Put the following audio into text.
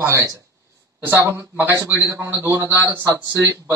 भागायचं आहे. जसं आपण मगाशी बघितल्याप्रमाणे 2700.